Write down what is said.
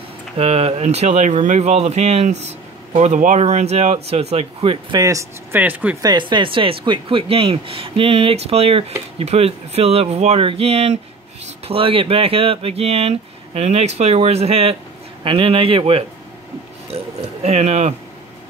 Until they remove all the pins or the water runs out. So it's like quick, fast, fast, quick, fast, fast, fast, quick, quick game. And then the next player, you fill it up with water again, plug it back up again, and the next player wears the hat, and then they get wet. And